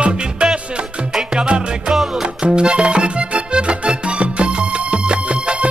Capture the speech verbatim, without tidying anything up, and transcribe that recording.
Mil veces en cada recodo.